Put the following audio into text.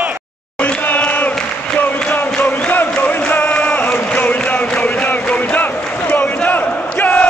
Going down, going down, going down, going down, going down, going down, going down, going down, go!